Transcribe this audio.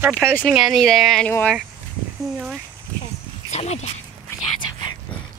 Or posting any there anymore. Anymore. Okay. Is that my dad? My dad's out there.